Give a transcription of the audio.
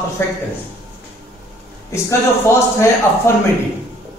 Perfect tense. इसका जो first है अफर्मेटिव।